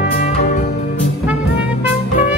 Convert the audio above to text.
(no speech)